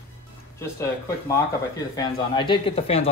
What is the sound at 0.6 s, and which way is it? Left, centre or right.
Speech, centre.